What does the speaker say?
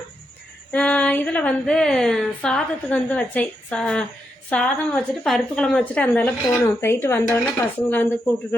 இதில் வந்து சாதத்துக்கு வந்து வச்சேன். சாதம் வச்சுட்டு பருப்பு குழம்பு வச்சுட்டு அந்தால போனோம். போயிட்டு வந்தோடனே பசங்களை வந்து கூப்பிட்டுட்டு.